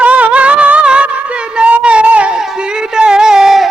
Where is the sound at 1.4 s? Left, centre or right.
Right.